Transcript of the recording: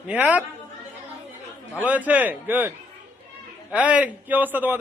নিহাত, ভালো হয়েছে, গুড। এই কি অবস্থা তোমাদের?